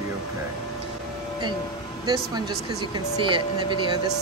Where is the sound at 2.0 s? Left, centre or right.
Centre.